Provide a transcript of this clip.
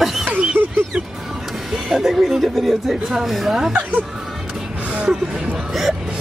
I think we need to videotape Tommy laughing.